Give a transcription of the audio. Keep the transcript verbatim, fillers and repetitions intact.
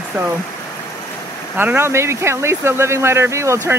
So I don't know, maybe Kent Lisa Living Light R V will turn